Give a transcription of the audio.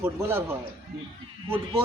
Footballer হয়, football.